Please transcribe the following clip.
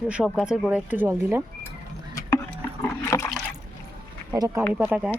সব গাছের গোড়ায় একটু জল দিলাম। এটা কারি পাতা গাছ।